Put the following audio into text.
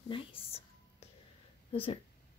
Nice. Those are